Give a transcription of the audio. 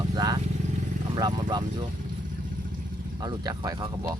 ซะ อำลำอำลำอยู่ เขารู้จักข่อยเขาก็บอก